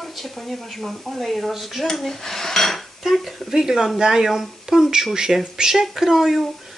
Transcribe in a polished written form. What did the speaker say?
Ponieważ mam olej rozgrzany, tak wyglądają ponczusie w przekroju.